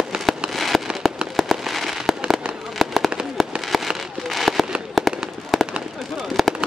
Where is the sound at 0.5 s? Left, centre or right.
Centre.